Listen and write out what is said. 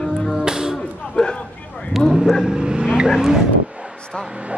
Stop.